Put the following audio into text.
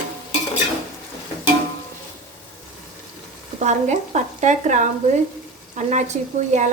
பாருங்கள், பட்டை, கிராம்பு, அன்னாச்சிப்பூ,